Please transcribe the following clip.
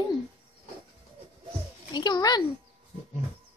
Make him run.